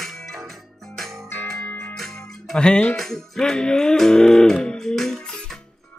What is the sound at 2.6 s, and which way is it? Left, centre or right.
Speech, centre.